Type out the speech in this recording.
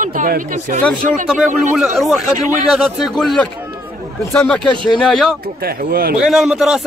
تمشيو للطبيب، الورقة الولادة تيقول لك انت ما كاينش هنايا. تلقيح والو. بغينا المدرسة.